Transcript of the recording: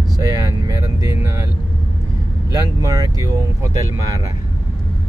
So ayan, meron din na landmark yung Hotel Mara.